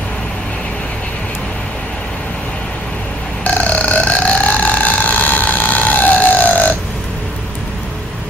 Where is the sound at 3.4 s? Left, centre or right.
Left.